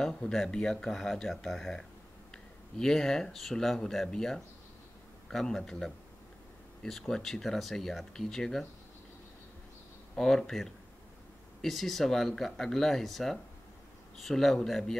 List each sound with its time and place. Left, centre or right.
0.0 s speech: centre
10.1 s speech: centre